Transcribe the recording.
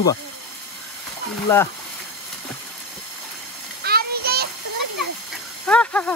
ल।